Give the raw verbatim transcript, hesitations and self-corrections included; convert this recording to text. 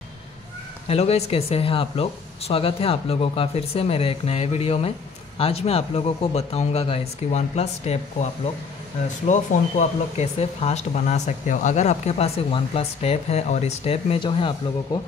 Hello guys, कैसे हैं आप लोग। स्वागत है आप लोगों का फिर से मेरे एक नए वीडियो में। आज मैं आप लोगों को बताऊंगा गाइस कि one plus tab को आप लोग स्लो फ़ोन को आप लोग कैसे फास्ट बना सकते हो। अगर आपके पास एक one plus tab है और इस टैब में जो है आप लोगों को।